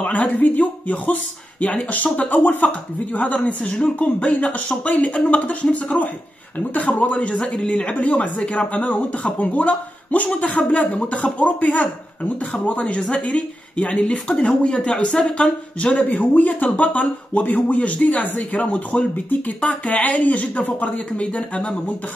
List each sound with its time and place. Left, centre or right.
0.0 s speech: left
16.0 s speech: left